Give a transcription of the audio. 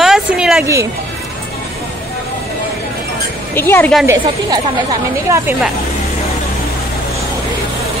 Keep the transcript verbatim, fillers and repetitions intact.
Sini lagi. Iki harga ndek Shopee nggak sampai sakmene iki apik, Mbak.